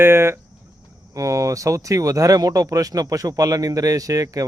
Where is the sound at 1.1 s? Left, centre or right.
Right.